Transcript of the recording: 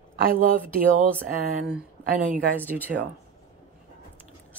I love deals, and I know you guys do too.